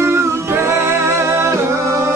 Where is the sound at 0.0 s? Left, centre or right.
Right.